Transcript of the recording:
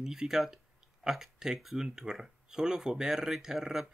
Significat actexuntur, solo fobere terra.